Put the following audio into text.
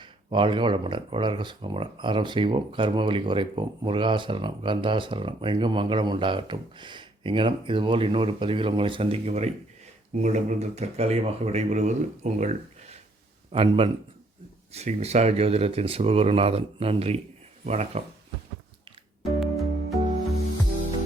வாழ்க வளமுடன், வளர்க சுகமுடன். அறம் செய்வோம், கர்ம வழி குறைப்போம். முருகாசரணம், கந்தாசரணம். எங்கும் மங்களம் உண்டாகட்டும். இங்கனம் இதுபோல் இன்னொரு பதிவில் உங்களை சந்திக்கும் வரை உங்களிடமிருந்து தற்காலிகமாக விடைபெறுவது உங்கள் அன்பன் ஸ்ரீ விசாக ஜோதிடத்தின் சிவகுருநாதன். நன்றி, வணக்கம்.